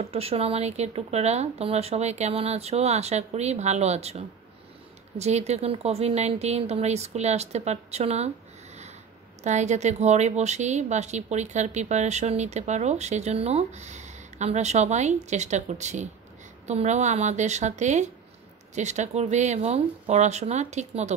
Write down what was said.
ছোট্ট সোনামানিকের টুকরারা, তোমরা সবাই কেমন আছো? আশা করি ভালো আছো। যেহেতু এখন কোভিড-19, তোমরা স্কুলে আসতে পারছো না, তাই যাতে ঘরে বসেই বার্ষিক পরীক্ষার প্রিপারেশন নিতে পারো সেজন্য আমরা সবাই চেষ্টা করছি। তোমরাও আমাদের সাথে চেষ্টা করবে এবং পড়াশোনা ঠিক মতো।